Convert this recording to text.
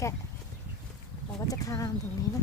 กะ เราก็จะข้ามตรงนี้นะ